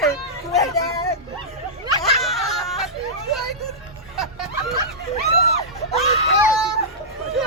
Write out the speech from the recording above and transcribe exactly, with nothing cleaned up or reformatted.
กล้วยแดง ช่วยกู